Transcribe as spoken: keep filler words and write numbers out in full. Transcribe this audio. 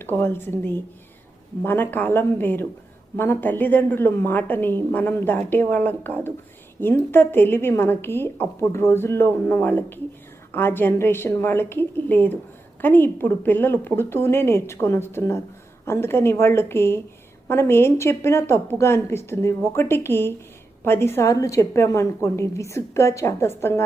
పెట్టుకోవాల్సింది మన కాలం వేరు, మన తల్లిదండ్రుల మాటని మనం దాటేవాళ్ళం కాదు. ఇంత తెలివి మనకి అప్పుడు రోజుల్లో ఉన్న వాళ్ళకి, ఆ జనరేషన్ వాళ్ళకి లేదు. కానీ ఇప్పుడు పిల్లలు పుడుతూనే నేర్చుకొని వస్తున్నారు. అందుకని వాళ్ళకి మనం ఏం చెప్పినా తప్పుగా అనిపిస్తుంది. ఒకటికి పదిసార్లు చెప్పామనుకోండి, విసుగ్గా చేదస్తంగా.